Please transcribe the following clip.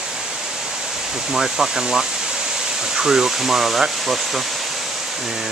With my fucking luck, a tree will come out of that cluster and